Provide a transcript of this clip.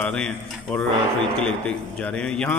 रहे हैं और ख़रीद के लेते जा रहे हैं। यहाँ।